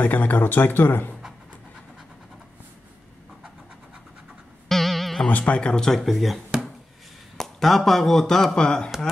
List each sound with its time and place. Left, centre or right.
0.0 s speech: left
4.6 s music: centre
5.3 s speech: left